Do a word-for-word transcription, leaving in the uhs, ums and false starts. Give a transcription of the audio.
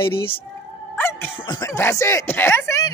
Ladies. That's it. That's it.